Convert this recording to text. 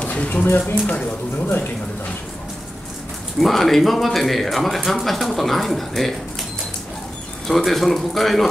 政調の役員会ではどのような意見が出たんでしょうか。まあね、今までね、あまり参加したことないんだね。それでその部会の。